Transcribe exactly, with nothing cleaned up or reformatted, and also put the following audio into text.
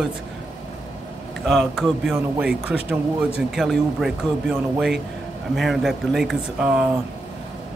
Uh, could be on the way. Christian Woods and Kelly Oubre could be on the way. I'm hearing that the Lakers uh,